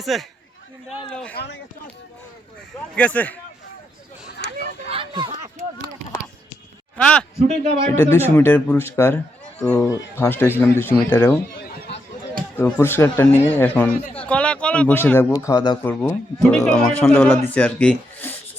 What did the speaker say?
গেছে। হ্যাঁ। এটা 200 মিটারের পুরস্কার। তো ফার্স্ট হয়েছিলাম 200 মিটারেও। তো পুরস্কারটা নিয়ে এখন বসে থাকবো, খাওয়া দাওয়া করবো। তো আমার সন্ধ্যাবেলা দিচ্ছে আর কি।